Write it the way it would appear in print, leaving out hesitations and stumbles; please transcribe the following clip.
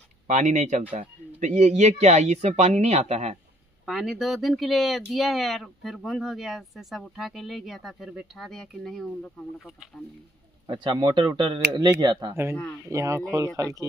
पानी नहीं चलता है। तो ये क्या है, इसमें पानी नहीं आता है? पानी 2 दिन के लिए दिया है और फिर बंद हो गया, से सब उठा के ले गया था, फिर बैठा दिया कि नहीं उन लोग, हम लोग को पता नहीं। अच्छा, मोटर वोटर ले गया था? हाँ, यहाँ खोल खाल की।